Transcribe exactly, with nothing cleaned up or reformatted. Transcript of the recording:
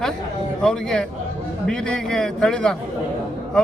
ಅವರಿಗೆ ಬೀದಿಗೆ ತಳ್ಳಿದ್ದಾರೆ.